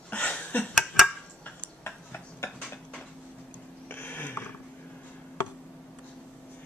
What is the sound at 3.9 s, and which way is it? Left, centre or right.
Mechanisms, left.